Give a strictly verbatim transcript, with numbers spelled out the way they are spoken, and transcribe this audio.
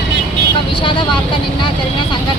ఒక విషాద వార్త నిన్న జరిగిన సంఘటన.